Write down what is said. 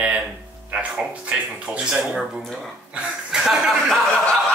En ja, gewoon, het geeft me een trots gevoel. Die zijn niet meer booming.